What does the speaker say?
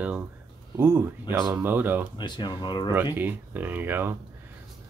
Ooh, nice. Yamamoto. Nice Yamamoto rookie. There you go.